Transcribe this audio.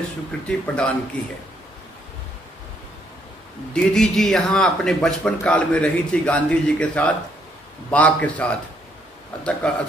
स्वीकृति प्रदान की है। दीदी जी यहाँ अपने बचपन काल में रही थी गांधी जी के साथ, बाग के साथ। अतः।